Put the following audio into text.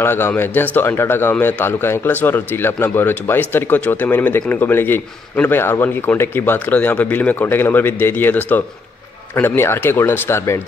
गाँव में। दोस्तों अंटाड़ा गाँव में, तालुका अंकलेश्वर और जिला अपना भरूच। 22 तारीख को चौथे महीने में देखने को मिलेगी। एंड भाई R1 की कॉन्टैक्ट की बात करो तो यहाँ पे बिल में कॉन्टैक्ट नंबर भी दे दिए है दोस्तों। एंड अपनी RK golden star band.